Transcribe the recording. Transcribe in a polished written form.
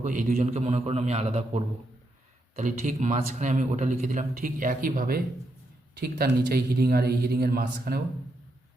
এই দুজনকে মনে করুন আমি আলাদা করব, তাহলে ঠিক মাঝখানে আমি ওটা লিখে দিলাম। ঠিক একইভাবে ঠিক তার নিচে এই হিডিং আর এই হিডিংয়ের মাঝখানেও।